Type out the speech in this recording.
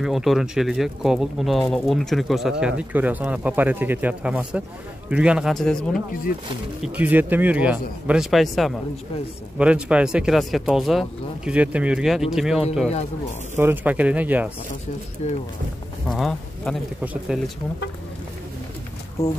2014-yilgi Cobalt, bundan oldin 13ini ko'rsatgandik. Ko'ryapsiz, mana papareta ketyapti hammasi. Yurgani qancha dedingiz buni? 207 ming. 207 ming yurgan. Toza. Birinchi pozitsiyami? Birinchi pozitsiya. Birinchi pozitsiya, kraska toza, 207 ming yurgan, 2014. Gazi bor. 4-поколение gaz. Zapasga tushgan yo'q. Aha, qani bitta ko'rsataylikchi buni.